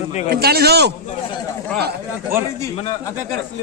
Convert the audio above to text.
4500।